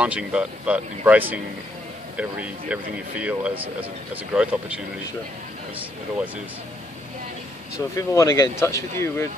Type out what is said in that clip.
Challenging, but embracing everything you feel as a growth opportunity, because it always is. So if people want to get in touch with you, where